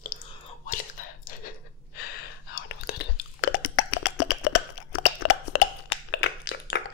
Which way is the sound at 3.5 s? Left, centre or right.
Left.